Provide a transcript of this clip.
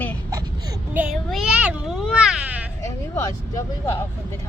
เดี๋ยวไม่ได้มั่ว เอ้ยพี่บอกแล้วพี่บอกเอาคนไปท